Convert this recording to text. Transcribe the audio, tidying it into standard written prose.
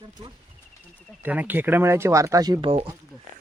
त्यांना खेकडं मिळायची वार्ता अशी.